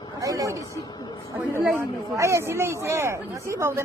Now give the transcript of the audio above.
ꯑꯩ ꯑꯁꯤ ꯂꯩꯔꯤꯁꯦ ꯉꯁꯤꯐꯥꯎꯗ꯫